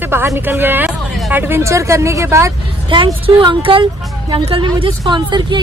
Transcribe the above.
बाहर निकल गए हैं एडवेंचर करने के बाद। Thanks to uncle, uncle ने मुझे स्पॉन्सर किया।